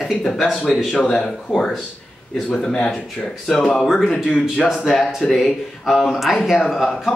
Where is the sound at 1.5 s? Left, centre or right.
Centre.